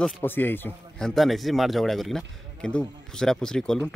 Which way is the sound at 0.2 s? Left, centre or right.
Left.